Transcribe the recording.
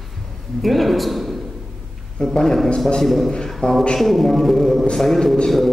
Ну и нагрузка. Понятно, спасибо. А вот что вы могли бы посоветовать?